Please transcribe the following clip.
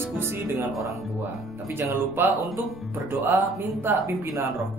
Diskusi dengan orang tua. Tapi jangan lupa untuk berdoa minta pimpinan Roh.